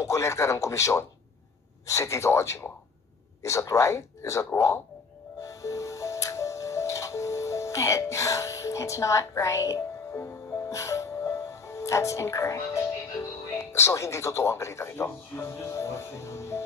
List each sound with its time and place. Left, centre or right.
0.0 s speech: left
5.4 s music: left
13.5 s speech: left